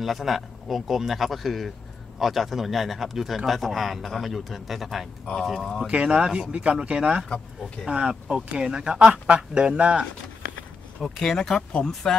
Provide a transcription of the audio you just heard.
ลักษณะวงกลมนะครับ ก็คือออกจากถนนใหญ่นะครับยูเทิร์นใต้สะพานแล้วก็มายูเทิร์นใต้สะพานอีกทีหนึง โอเคนะพี่กันโอเคนะ ครับโอเค โอเคนะครับอ่ะไปเดินหน้า โอเคนะครับ ผมแซ